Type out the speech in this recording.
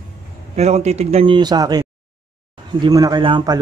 Pero kung titignan niyo yung sa akin, hindi mo na kailangan.